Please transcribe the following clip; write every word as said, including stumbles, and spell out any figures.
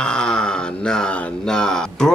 Nah, nah, nah. Bro.